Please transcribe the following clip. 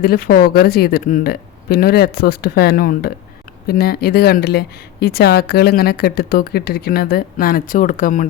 ഇതിൽ ഫോഗർ ചെയ്തിട്ടുണ്ട്. പിന്നെ ഒരു എക്സോസ്റ്റ് ഫാനും ഉണ്ട്. പിന്നെ ഇത് കണ്ടില്ലേ, ഈ ചാക്കുകൾ ഇങ്ങനെ കെട്ടിത്തൂക്കിയിട്ടിരിക്കുന്നത് നനച്ചു കൊടുക്കാൻ വേണ്ടി.